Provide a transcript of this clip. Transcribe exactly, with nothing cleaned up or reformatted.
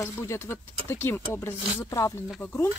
У нас будет вот таким образом заправленного грунта.